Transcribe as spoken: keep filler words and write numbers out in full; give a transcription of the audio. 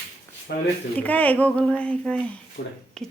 चांगले असते. ते काय आहे, गोगल काय काय? कुठे?